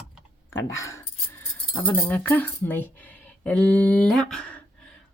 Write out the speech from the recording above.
കണ്ട. അപ്പോൾ നിങ്ങൾക്ക് എല്ലാ.